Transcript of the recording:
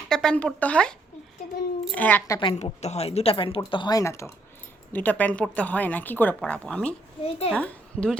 একটা প্যান্ট পরতে হয়? হ্যাঁ, একটা প্যান্ট পরতে হয়, দুটা প্যান্ট পরতে হয় না তো। দুইটা প্যান্ট পরতে হয় না, কি করে পরাবো আমি? হ্যাঁ, দুইটা।